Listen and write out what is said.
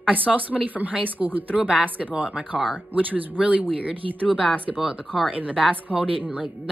I saw somebody from high school who threw a basketball at my car, which was really weird. He threw a basketball at the car and the basketball didn't, like,